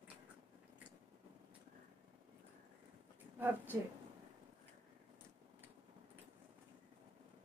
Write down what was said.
ভাবছে।